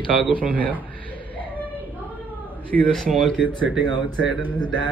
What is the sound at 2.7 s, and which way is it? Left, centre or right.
Speech, right.